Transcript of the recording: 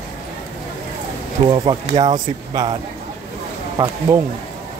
ถั่วฝักยาว 10 บาท ผักบุ้ง